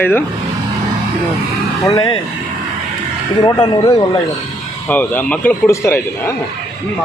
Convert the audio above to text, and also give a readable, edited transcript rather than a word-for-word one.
ಇದು? ಇದು ಒಳ್ಳೆ, ಇದು ರೋಟ 100, ಇದು ಒಳ್ಳೆ ಇದೆ. ಹೌದಾ? ಮಕ್ಕಳು ಕುಡಿಸ್ತಾರ ಇದನ್ನ?